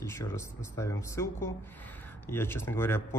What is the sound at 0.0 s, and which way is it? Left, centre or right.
A man's voice, centre.